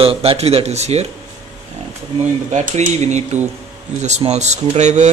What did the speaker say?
The battery that is here, and for removing the battery we need to use a small screwdriver.